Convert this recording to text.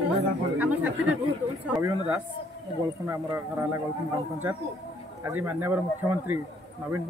ଆମ ସାଥିରେ ରୁହନ୍ତୁ। ଅଭିମନ୍ୟୁ ଦାସ, ଗୋଲଖଣ୍ଡ, ଆମର ଘର ହେଲା ଗୋଲଖଣ୍ଡ ଗ୍ରାମ ପଞ୍ଚାୟତ। ଆଜି ମାନ୍ୟବର ମୁଖ୍ୟମନ୍ତ୍ରୀ ନବୀନ।